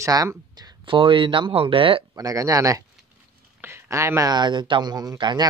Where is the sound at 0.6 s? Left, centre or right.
Right.